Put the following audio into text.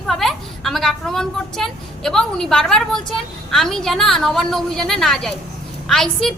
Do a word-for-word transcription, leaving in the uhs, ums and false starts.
ভাবে আমাকে আক্রমণ করছেন এবং উনি বারবার বলছেন আমি যেন নবান্ন অভিযানে না যাই। আইসির।